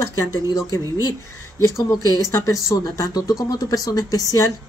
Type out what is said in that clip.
Que han tenido que vivir. Y es como que esta persona, tanto tú como tu persona especial,